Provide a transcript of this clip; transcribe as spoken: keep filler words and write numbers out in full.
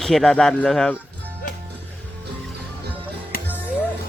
เคราดันแล้วครับ